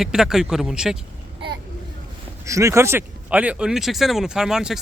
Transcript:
Çek bir dakika yukarı bunu çek. Şunu yukarı çek. Ali önünü çeksene bunu, fermuarını çeksene.